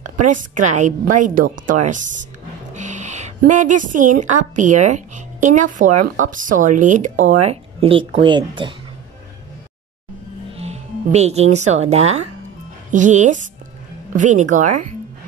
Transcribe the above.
Prescribed by doctors. Medicine appear in a form of solid or liquid. Baking soda, yeast, vinegar.